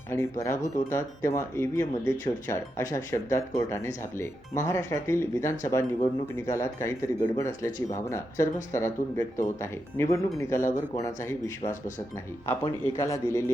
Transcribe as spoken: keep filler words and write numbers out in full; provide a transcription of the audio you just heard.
आणि पराभूत होतात तेव्हा ईव्हीएम मध्ये छेडछाड अशा शब्दात कोर्टाने झापले. महाराष्ट्रातील विधानसभा निवडणूक निकालात काहीतरी गडबड असल्याची भावना सर्व स्तरातून व्यक्त होत आहे. निवडणूक निकालावर कोणाचाही विश्वास बसत नाही. आपण एकाला दिलेले.